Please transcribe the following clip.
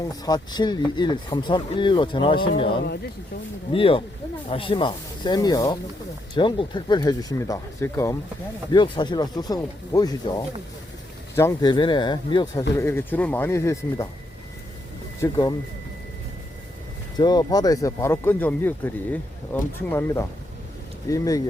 4721-3311로 전화하시면 미역, 다시마, 쇠미역 전국 택배를 해주십니다. 지금 미역 사실로 주성 보이시죠? 장 대변에 미역 사실로 이렇게 줄을 많이 서 있습니다. 지금 저 바다에서 바로 건져온 미역들이 엄청납니다. 이 미역이.